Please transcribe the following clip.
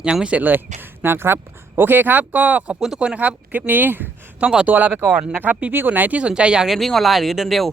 ยังไม่เสร็จเลยนะครับ โอเคครับ ก็ขอบคุณทุกคนนะครับ คลิปนี้ต้องขอตัวลาไปก่อนนะครับ พี่ๆคนไหนที่สนใจอยากเรียนวิ่งออนไลน์หรือเดินเร็ว